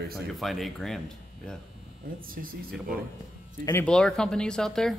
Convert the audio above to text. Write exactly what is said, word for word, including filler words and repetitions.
If I could find eight grand, yeah. That's just easy, buddy. It's easy. Any blower companies out there?